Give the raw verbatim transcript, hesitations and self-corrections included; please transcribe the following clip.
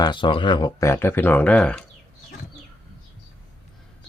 สองห้าหกแปดได้อพี่น้องเด้อ